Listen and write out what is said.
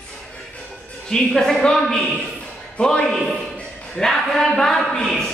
5 secondi, poi lateral burpees.